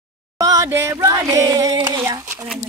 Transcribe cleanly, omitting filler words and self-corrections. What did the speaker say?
Brother, brother, yeah.